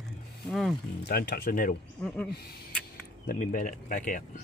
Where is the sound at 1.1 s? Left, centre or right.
Left.